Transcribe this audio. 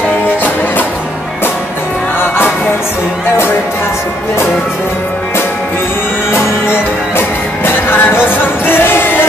And now I can see every possibility. And I know someday.